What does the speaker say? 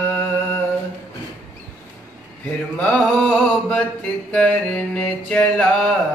फिर मोहब्बत करने चला।